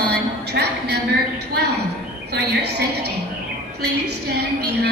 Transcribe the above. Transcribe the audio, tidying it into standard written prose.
On track number 12. For your safety, please stand behind.